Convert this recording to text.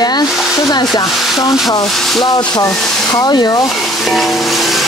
盐、十三香、生抽、老抽、蚝油。